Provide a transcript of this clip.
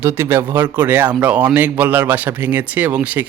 পদ্ধতি ব্যবহার করে আমরা অনেক বল্লার বাসা ভেঙেছি এবং।